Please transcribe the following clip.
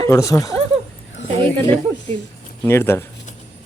थोडं सोड. एकत्र फुटतील. नीट धर.